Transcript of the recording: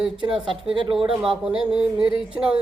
ఇచ్చిన సర్టిఫికెట్లు కూడా మాకున్నాయి. మీరు ఇచ్చిన.